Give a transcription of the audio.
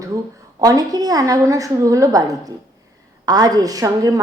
অনেকেরই আনাগোনা শুরু হলো বাড়িতে। আজ এর সঙ্গে।